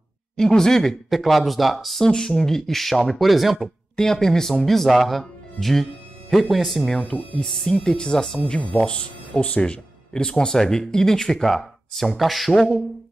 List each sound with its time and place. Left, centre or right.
0.4 s speech: centre
1.2 s speech: centre
2.0 s speech: centre
3.9 s speech: centre
7.6 s speech: centre
8.5 s speech: left; by 12.7 s centre